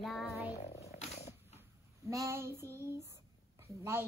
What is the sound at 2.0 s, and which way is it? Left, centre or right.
Speech, centre.